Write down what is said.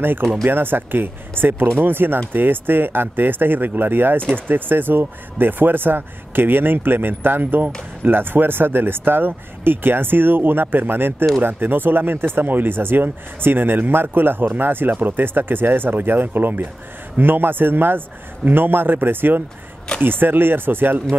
Y colombianas a que se pronuncien ante estas irregularidades y este exceso de fuerza que viene implementando las fuerzas del Estado y que han sido una permanente durante no solamente esta movilización, sino en el marco de las jornadas y la protesta que se ha desarrollado en Colombia. No más es más, no más represión y ser líder social no